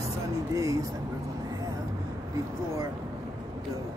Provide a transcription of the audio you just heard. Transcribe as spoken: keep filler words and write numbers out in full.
Sunny days that we're gonna have before the